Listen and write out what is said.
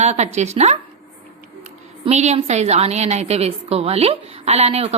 Cut చేసిన medium size onion అయితే వేసుకోవాలి. అలానే ఒక